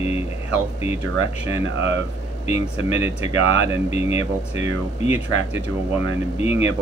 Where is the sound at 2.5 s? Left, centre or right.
Left.